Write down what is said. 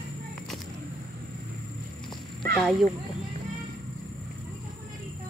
Tayog.